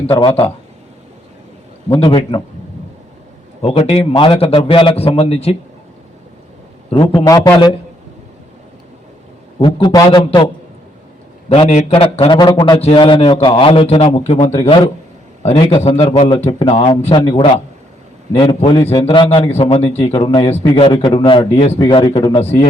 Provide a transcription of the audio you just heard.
తర్వాత ముందు పెట్టినాం. ఒకటి, మాదక ద్రవ్యాలకు సంబంధించి రూపుమాపాలే, ఉక్కు పాదంతో దాన్ని ఎక్కడ కనబడకుండా చేయాలనే ఒక ఆలోచన ముఖ్యమంత్రి గారు అనేక సందర్భాల్లో చెప్పిన ఆ అంశాన్ని కూడా నేను పోలీస్ యంత్రాంగానికి సంబంధించి ఇక్కడ ఉన్న ఎస్పీ గారు, ఇక్కడ ఉన్న డిఎస్పీ గారు, ఇక్కడ ఉన్న సిఐ.